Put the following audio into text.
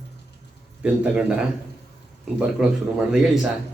Pen ತಗೊಂಡ, ಬರ್ಕೊಳಕ್ಕೆ ಶುರು ಮಾಡ್ದೆ. ಹೇಳಿ ಸರ್.